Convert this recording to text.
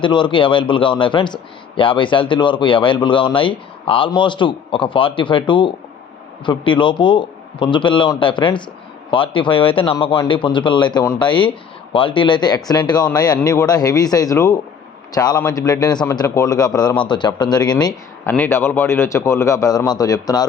వరకు అవైలబుల్గా ఉన్నాయి ఫ్రెండ్స్. 50 శాలతీల వరకు అవైలబుల్గా ఉన్నాయి. ఆల్మోస్ట్ ఒక 45 to 50 లోపు పుంజు పిల్లలు ఉంటాయి ఫ్రెండ్స్. 45 అయితే నమ్మకం అండి, పుంజు పిల్లలు అయితే ఉంటాయి. క్వాలిటీలు అయితే ఎక్సలెంట్గా ఉన్నాయి. అన్నీ కూడా హెవీ సైజులు, చాలా మంచి బ్లడ్ లైన్కి సంబంధించిన కోళ్ళుగా బ్రదర్ మనతో చెప్పడం జరిగింది. అన్నీ డబల్ బాడీలు వచ్చే కోళ్ళుగా బ్రదర్ మనతో చెప్తున్నారు.